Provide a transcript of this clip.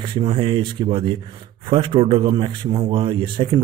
Maxima है, इसके बाद ये फर्स्ट ऑर्डर का मैक्सिमा होगा, ये सेकंड।